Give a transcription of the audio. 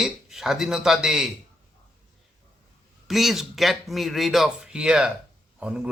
স্বাধীনতা দে। Please get me rid of here. অনুগ্রহ।